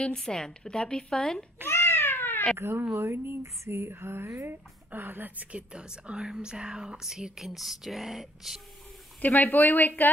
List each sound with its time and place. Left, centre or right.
0.0 s a woman's voice: centre
1.7 s a sound: left
2.5 s speech: right
4.9 s speech: right; by 8.5 s centre
9.2 s speech: left